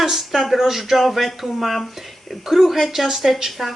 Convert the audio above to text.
Ciasta drożdżowe tu mam, kruche ciasteczka.